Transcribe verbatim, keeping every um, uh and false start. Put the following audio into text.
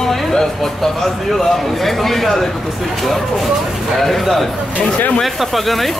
É, os potes tá vazio lá, mano. Vocês estão ligados aí que eu tô secando, mano. É a realidade. Como que é a mulher que tá pagando aí?